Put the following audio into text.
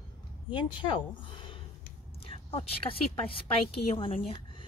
Yan siya, oh. Ouch, kasi pa spiky yung ano niya.